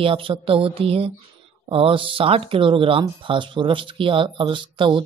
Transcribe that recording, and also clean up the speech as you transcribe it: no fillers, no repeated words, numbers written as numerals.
आवश्यकता होती है और 60 किलोग्राम फास्फोरस की आवश्यकता होती।